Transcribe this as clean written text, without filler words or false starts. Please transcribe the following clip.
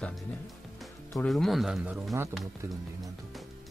たんでね、取れるもんなんだろうなと思ってるんで、今のとこ。